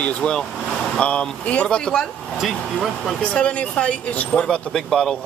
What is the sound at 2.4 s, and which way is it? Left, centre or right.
Speech, centre.